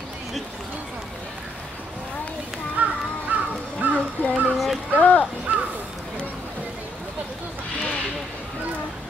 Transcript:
ありがとう。